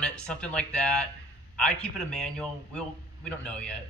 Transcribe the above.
Something like that. I'd keep it a manual. We don't know yet.